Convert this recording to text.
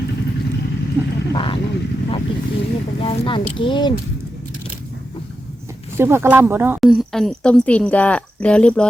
ป่านั่นถ้ากินตีนนี่ปัญญานั่นได้กิน ซื้อผักกะหล่ำบ่เนาะอันต้มตีนก็แล้วเรียบร้อย